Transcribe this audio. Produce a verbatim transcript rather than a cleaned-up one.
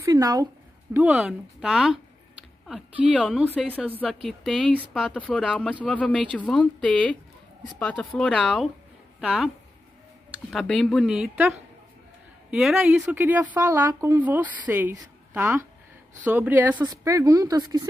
Final do ano, tá? Aqui, ó, não sei se essas aqui tem espata floral, mas provavelmente vão ter espata floral, tá? Tá bem bonita. E era isso que eu queria falar com vocês, tá? Sobre essas perguntas que